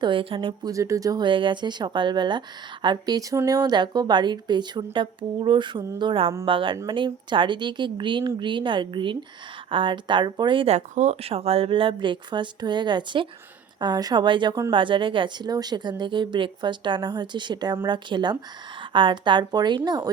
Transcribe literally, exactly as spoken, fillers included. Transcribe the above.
তো এখানে পুজো টুজো হয়ে গেছে সকালবেলা। আর পেছনেও দেখো, বাড়ির পেছনটা পুরো সুন্দর আমবাগান, মানে চারিদিকে গ্রিন গ্রিন আর গ্রিন। আর তারপরেই দেখো সকালবেলা ব্রেকফাস্ট হয়ে গেছে। সবাই যখন বাজারে গেছিলো সেখান থেকেই ব্রেকফাস্ট আনা হয়েছে, সেটা আমরা খেলাম। আর তারপরেই না।